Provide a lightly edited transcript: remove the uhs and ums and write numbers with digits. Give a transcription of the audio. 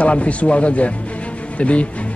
Kesalahan visual saja. Jadi.